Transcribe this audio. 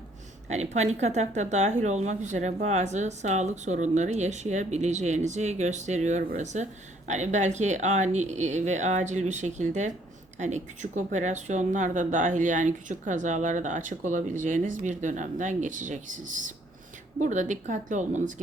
Hani panik atak da dahil olmak üzere bazı sağlık sorunları yaşayabileceğinizi gösteriyor burası. Hani belki ani ve acil bir şekilde hani küçük operasyonlar da dahil, yani küçük kazalara da açık olabileceğiniz bir dönemden geçeceksiniz. Burada dikkatli olmanız